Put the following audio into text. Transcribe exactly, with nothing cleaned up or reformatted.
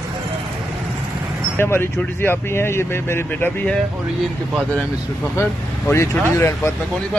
हमारी छोटी सी आपी हैं, ये मे, मेरे बेटा भी है और ये इनके फादर हैं मिस्टर फखर, और ये छोटी सी रहन फातिमा। कौन सी?